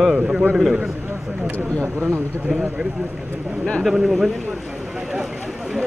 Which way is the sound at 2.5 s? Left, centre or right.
Centre.